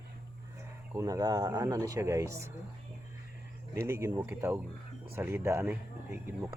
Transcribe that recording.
Kung naka-ana ni siya guys, dili gid mo kita og salida ani, dili gid mo.